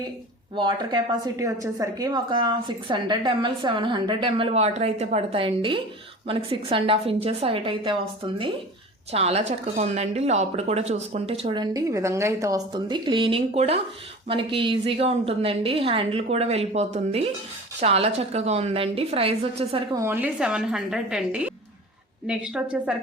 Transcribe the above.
Water capacity వచ్చేసరికి ఒక 600 ml, 700 ml water అయితే పడతాయండి. మనకి 6.5 ఇంచెస్ హైట్ అయితే వస్తుంది. చాలా చక్కగా ఉందండి. లోపల కూడా చూసుకుంటే చూడండి, ఈ విధంగా అయితే వస్తుంది. క్లీనింగ్ కూడా మనకి ఈజీగా ఉంటుందండి. హ్యాండిల్ కూడా వెళ్ళిపోతుంది. చాలా చక్కగా ఉందండి. ప్రైస్ వచ్చేసరికి ఓన్లీ 700 అండి. నెక్స్ట్ వచ్చేసరికి.